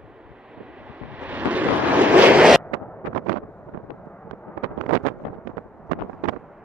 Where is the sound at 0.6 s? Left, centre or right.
Right.